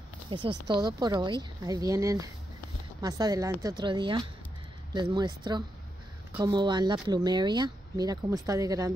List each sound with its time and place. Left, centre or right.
0.3 s speech: right